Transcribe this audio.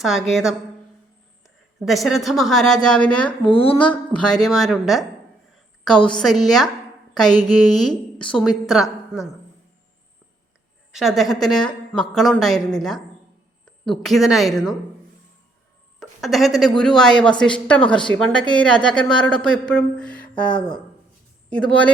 സാകേതം. ദശരഥ മഹാരാജാവിന് 3 ഭാര്യമാരുണ്ട്. കൗസല്യ, കൈകേയി, സുമിത്ര എന്നാണ്. പക്ഷെ അദ്ദേഹത്തിന് മക്കളുണ്ടായിരുന്നില്ല, ദുഃഖിതനായിരുന്നു. അദ്ദേഹത്തിന്റെ ഗുരുവായ വസിഷ്ഠ മഹർഷി, പണ്ടൊക്കെ ഈ രാജാക്കന്മാരോടൊപ്പം എപ്പോഴും ഇതുപോലെ.